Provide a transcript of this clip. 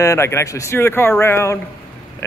I can actually steer the car around.